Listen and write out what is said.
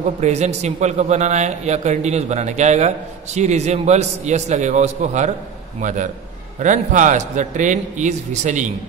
को present simple का बनाना है या कंटिन्यूस बनाना है, क्या आएगा? She resembles, yes लगेगा उसको, her mother. Run fast, the train is whistling.